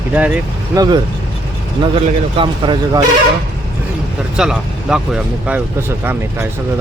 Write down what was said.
की डायरेक्ट नगरला गेलो काम करायचं गाडीचं. तर चला दाखवूया मी काय कसं काम आहे काय सगळं.